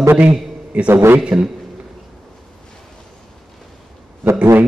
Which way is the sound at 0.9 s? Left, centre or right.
Right.